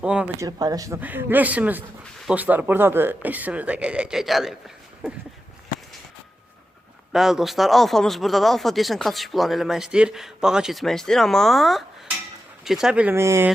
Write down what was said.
Ona da girib paylaşdım. Lessimiz dostlar buradadır. Lessimiz də qəşəng gəlib. Bəli dostlar, alfamız buradadır. Alfa deyəsən qaçış planı eləmək istəyir, bağa keçmək istəyir, amma keçə bilmir.